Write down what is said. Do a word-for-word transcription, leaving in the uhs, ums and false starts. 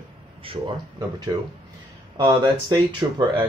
Sure. Number two, uh, that State Trooper